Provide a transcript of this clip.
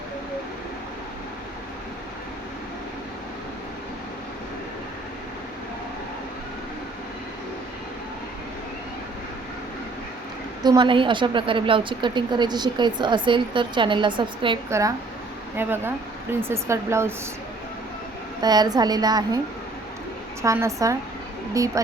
तुम्हालाही अशा प्रकारे ब्लाऊजची कटिंग करायची शिकायचं असेल तर चॅनलला सबस्क्राईब करा. हे बघा, princess cut blouse तयार झालेला आहे. छान असा डीप.